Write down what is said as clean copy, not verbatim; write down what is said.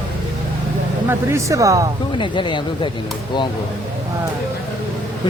အမ3စစ်ပါ သူ့နဲ့ချက်လည်းသူ့ခက်ကျင်တယ်ကိုအောင်ကို။ အာ။